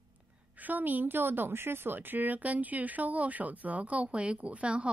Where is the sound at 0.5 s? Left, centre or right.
Right.